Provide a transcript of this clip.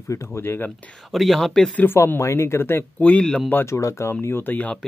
हो जाएगा। और यहाँ पे सिर्फ आप माइनिंग करते हैं, कोई लंबा चौड़ा काम नहीं होता। यहाँ पे।